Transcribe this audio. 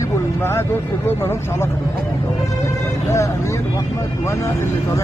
واللي معاه دول كلهم ما لهمش علاقة بالحكم ده. لا أمير وأحمد وأنا اللي طالع.